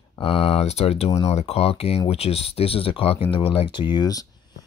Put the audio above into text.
They started doing all the caulking, which is, this is the caulking that we like to use.